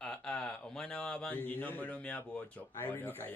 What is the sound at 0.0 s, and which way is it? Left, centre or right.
A man's voice, centre.